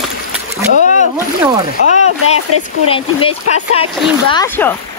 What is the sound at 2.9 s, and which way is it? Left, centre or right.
Speech, centre.